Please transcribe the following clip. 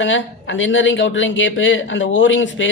அந்த inner ring outer ring gap, அந்த ஓரிங் space.